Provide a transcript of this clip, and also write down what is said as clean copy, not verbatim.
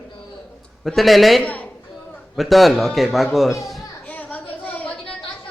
Betul lain-lain? Betul. Okey, bagus. Ya, bagus.